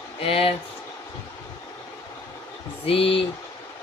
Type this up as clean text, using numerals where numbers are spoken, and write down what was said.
F, G.